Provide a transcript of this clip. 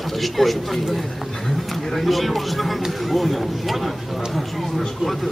Далеко идти.